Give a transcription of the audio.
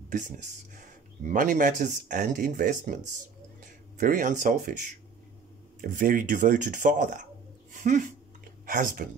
Business, money matters and investments. Very unselfish. A very devoted father. Husband.